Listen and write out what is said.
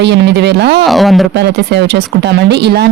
8,100 రూపాయలు అయితే సేవ్ చేసుకుంటామండి. ఇలా.